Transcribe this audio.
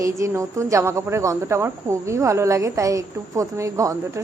এই যে নতুন জামা কাপড়ের গন্ধটা আমার খুবই ভালো লাগে, তাই একটু প্রথমে গন্ধটা।